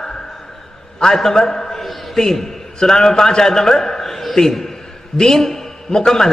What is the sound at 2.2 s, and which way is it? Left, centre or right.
A man's voice, centre.